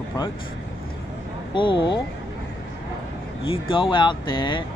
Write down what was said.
Approach, or you go out there.